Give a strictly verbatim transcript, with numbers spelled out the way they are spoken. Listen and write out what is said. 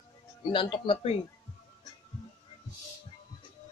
Inaantok na to eh.